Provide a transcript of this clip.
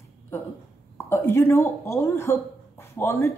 You know, all her qualities.